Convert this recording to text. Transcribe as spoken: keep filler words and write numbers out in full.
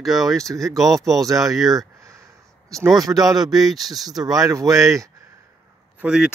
Ago, I used to hit golf balls out here. It's North Redondo Beach. This is the right-of-way for the